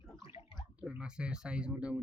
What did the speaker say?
তবে মাছের সাইজ মোটামুটি।